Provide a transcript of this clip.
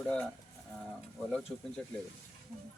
కూడా ఒలవ చూపించట్లేదు.